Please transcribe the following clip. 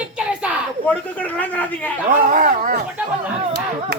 கொடுக்க கொடுக்கலாம் தராதீங்க.